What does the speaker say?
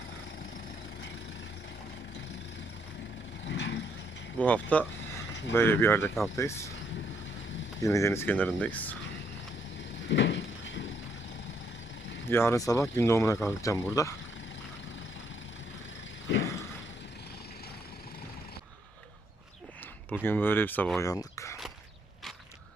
Bu hafta böyle bir yerde kamptayız. Yine deniz kenarındayız. Yarın sabah gün doğumuna kalkacağım burada. Bugün böyle bir sabah uyandık.